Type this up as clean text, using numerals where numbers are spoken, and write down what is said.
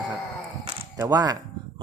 ครับ แต่ว่า